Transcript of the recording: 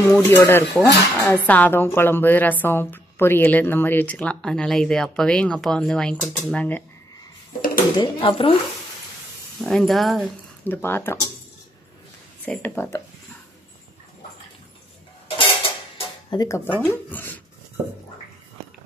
மூடியோடு இருக்கும். சாதம், குழம்பு, ரசம், பொரியல் இந்த மாதிரி வச்சுக்கலாம். அதனால் இது அப்போவே எங்கள் அப்பா வந்து வாங்கி கொடுத்துருந்தாங்க இது. அப்புறம் இந்த பாத்திரம், செட்டு பாத்திரம். அதுக்கப்புறம்.